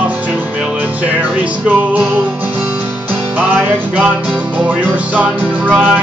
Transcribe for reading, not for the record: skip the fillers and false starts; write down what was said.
Off to military school. Buy a gun for your son right.